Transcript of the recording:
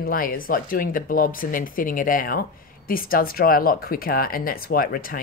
Layers, like doing the blobs and then thinning it out, this does dry a lot quicker, and that's why it retains.